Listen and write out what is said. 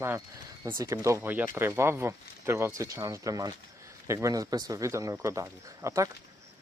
Знаю, наскільки б довго я тривав цей челендж для мене, якби не записував відео, не викладав їх. А так,